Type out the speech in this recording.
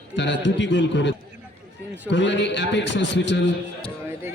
তারা দুটি গোল করে। Kalyani apex hospital.